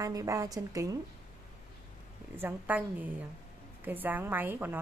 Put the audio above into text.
23 chân kính. Dáng tanh thì cái dáng máy của nó.